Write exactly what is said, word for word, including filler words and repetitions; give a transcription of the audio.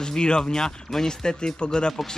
Żwirownia, bo niestety pogoda.